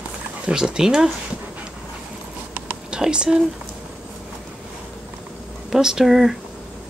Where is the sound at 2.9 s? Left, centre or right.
Centre.